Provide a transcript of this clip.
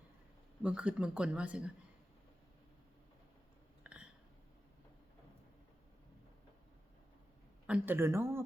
เบิ่ง คิดเบิ่งก่อนว่าซั่น อันตะเลอน้อ